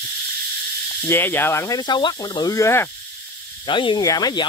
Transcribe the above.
Ve giờ bạn thấy nó xấu quắc mà nó bự ghê ha. Cỡ như gà mấy vợ.